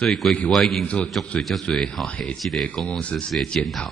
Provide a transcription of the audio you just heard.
所以过去我已经做足济足济吼，这个公共设施的检讨。